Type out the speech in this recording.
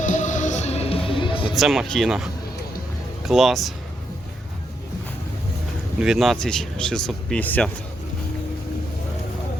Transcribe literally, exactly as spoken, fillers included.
Оце махіна. Клас. дванадцять шістсот п'ятдесят.